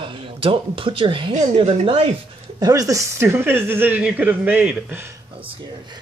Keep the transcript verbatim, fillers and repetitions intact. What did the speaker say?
Don't put your hand near the knife. That was the stupidest decision you could have made. I was scared.